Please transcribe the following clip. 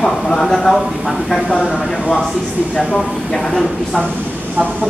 Kalau Anda tahu di Vatikan itu ada namanya ruang Sistine Chapel yang ada lukisan satu.